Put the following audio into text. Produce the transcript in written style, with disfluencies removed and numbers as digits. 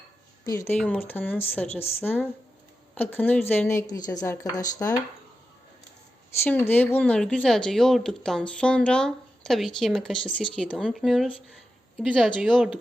Bir de yumurtanın sarısı. Akını üzerine ekleyeceğiz arkadaşlar. Şimdi bunları güzelce yoğurduktan sonra tabii 2 yemek kaşığı sirkeyi de unutmuyoruz. Güzelce yoğurduk.